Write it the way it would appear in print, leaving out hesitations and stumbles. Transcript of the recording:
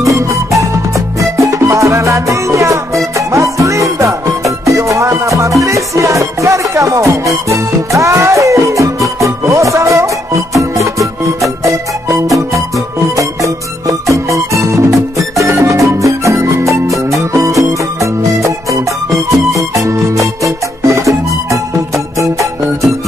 Para la niña más linda, Johanna Patricia Cárcamo. ¡Ay! ¡Gózalo!